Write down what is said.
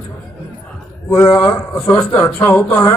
स्वास्थ्य अच्छा होता है।